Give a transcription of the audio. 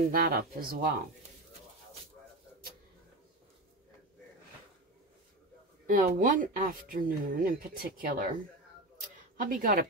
That up as well. Now, one afternoon in particular, hubby got a